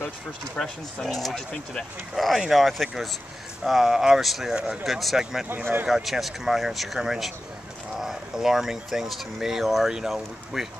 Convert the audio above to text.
Coach, first impressions, I mean, what'd you think today? Well, I think it was obviously a good segment. Got a chance to come out here and scrimmage. Alarming things to me are, we